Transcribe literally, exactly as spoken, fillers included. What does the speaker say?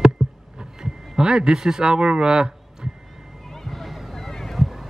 All right, this is our uh,